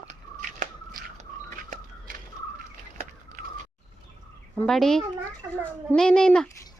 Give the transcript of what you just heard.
അമ്പാടി, ഇന്ന ഇന്ന ഇന്ന.